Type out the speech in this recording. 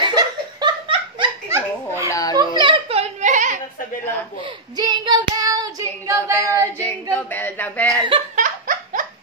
Oo, lalo. Kumpleto, me. Sabi lang po. Jingle bell, jingle bell, jingle bell, the bell.